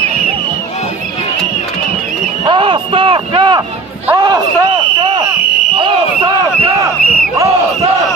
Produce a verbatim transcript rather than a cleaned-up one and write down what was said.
Оставка! Оставка! Оставка! Оставка!